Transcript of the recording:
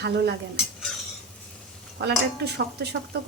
ভালো লাগে না। কলাটা একটু শক্ত শক্ত।